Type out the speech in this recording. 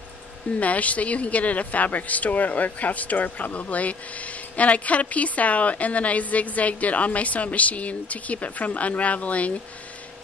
mesh that you can get at a fabric store or a craft store probably. And I cut a piece out and then I zigzagged it on my sewing machine to keep it from unraveling.